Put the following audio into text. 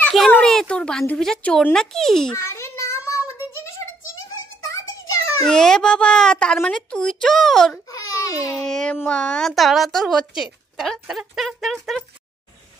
কেন রে, তোর বান্ধবীরা চোর নাকি? আরে না মা, ওদের জিনিস ওরা চিনে ফেলবে, তাড়াতাড়ি যা। এ বাবা, তার মানে তুই চোর? এ মা, তাড়া তোর হচ্ছে, তাড়া তাড়া তাড়া তাড়া তাড়া।